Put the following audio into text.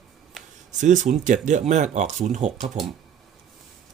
ซื้อ 07 เยอะมากออก 06 ครับผม